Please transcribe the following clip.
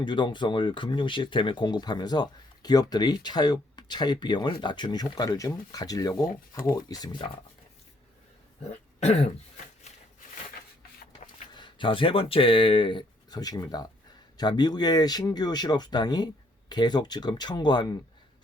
유동성을 금융 시스템에 공급하면서 기업들이 차입 비용을 낮추는 효과를 좀 가지려고 하고 있습니다. 자, 세 번째 소식입니다. 자, 미국의 신규 실업수당이 계속 지금 청구한